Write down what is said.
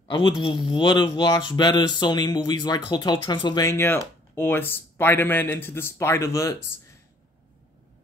I would have watched better Sony movies like Hotel Transylvania or Spider-Man Into the Spider-Verse.